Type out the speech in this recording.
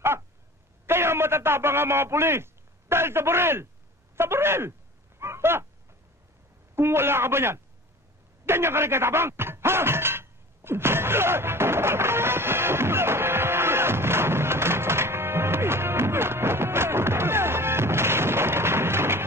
Ha? Kaya matatapang ang mga pulis! Dahil sa baril! Sa baril! Ha? Kung wala ka ba niyan, ganyan ka rin katapang? Ha?